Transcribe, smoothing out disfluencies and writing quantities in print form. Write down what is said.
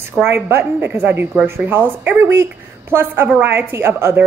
Subscribe button because I do grocery hauls every week, plus a variety of other